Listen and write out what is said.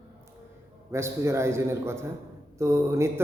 ব্যাস পূজার আয়োজনের কথা। তো নিত্য।